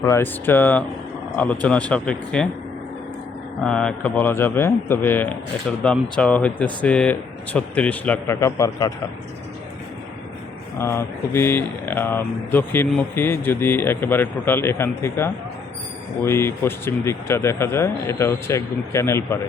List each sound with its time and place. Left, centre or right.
0.0 s speech: centre
3.6 s speech: centre
10.8 s speech: centre